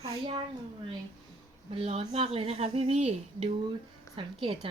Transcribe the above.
คะย่างใหม่ๆ มันร้อนมากเลยนะคะพี่ๆดูสังเกตจาก